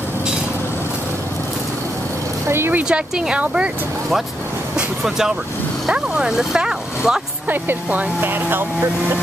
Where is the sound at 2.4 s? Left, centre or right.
Right.